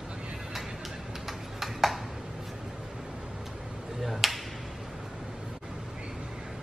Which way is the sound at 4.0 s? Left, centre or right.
Centre.